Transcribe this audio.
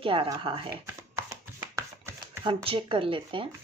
क्या रहा है, हम चेक कर लेते हैं।